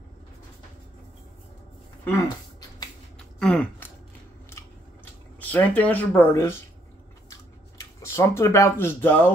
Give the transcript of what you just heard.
Same thing as Roberta's. Something about this dough.